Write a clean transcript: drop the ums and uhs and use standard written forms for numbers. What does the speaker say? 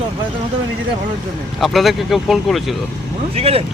সচেতন হতে হবে নিজেদের ভালোর জন্য। আপনাদেরকে কেউ ফোন করেছিল? ঠিক আছে।